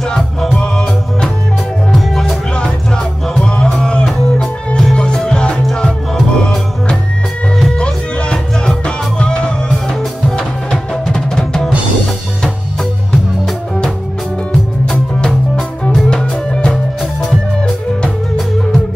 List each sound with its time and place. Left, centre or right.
0.1 s music: centre
2.0 s music: centre
3.3 s music: centre
11.1 s music: centre
14.9 s music: centre